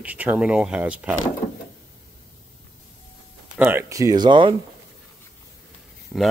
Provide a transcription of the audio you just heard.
Terminal has power. All right, key is on.